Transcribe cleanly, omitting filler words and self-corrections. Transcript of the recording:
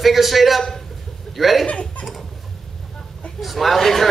Finger straight up. You ready? Smile, big.